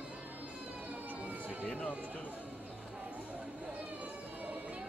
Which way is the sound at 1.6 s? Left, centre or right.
Left.